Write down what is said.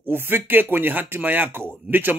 Ufike kwenye hatima yako. Ndicho.